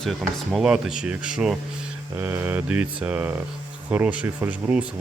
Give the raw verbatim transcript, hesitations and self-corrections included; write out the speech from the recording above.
Там смола тече. Якщо, е, дивіться, хороший фальшбрус.